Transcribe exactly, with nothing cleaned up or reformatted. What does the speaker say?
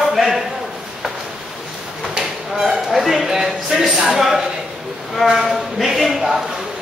Length. Uh, I think since you are uh, making.